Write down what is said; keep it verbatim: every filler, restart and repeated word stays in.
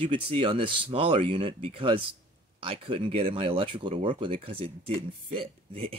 You could see on this smaller unit, because I couldn't get my electrical to work with it because it didn't fit.